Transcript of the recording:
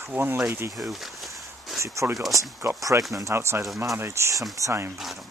One lady who she probably got pregnant outside of marriage sometime, I don't